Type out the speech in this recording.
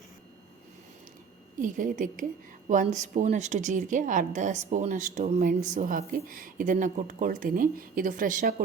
ಈಗ ಇದಕ್ಕೆ 1 ಸ್ಪೂನಷ್ಟು ಜೀರಿಗೆ, ಅರ್ಧ ಸ್ಪೂನಷ್ಟು ಮೆಣಸು ಹಾಕಿ ಇದನ್ನು ಕುಟ್ಕೊಳ್ತೀನಿ. ಇದು ಫ್ರೆಶ್ಶಾಗಿ.